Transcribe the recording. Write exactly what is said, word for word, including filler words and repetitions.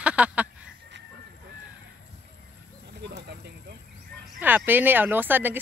Ah, pini oh, losad nag.